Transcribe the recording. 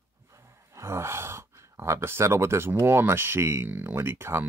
I'll have to settle with this war machine when he comes.